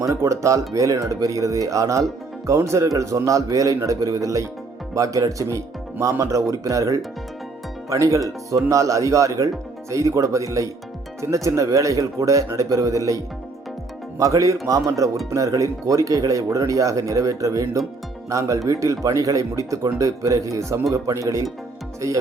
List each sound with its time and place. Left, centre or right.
0.0 s a man's voice: right